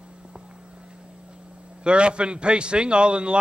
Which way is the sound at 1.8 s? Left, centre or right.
Right.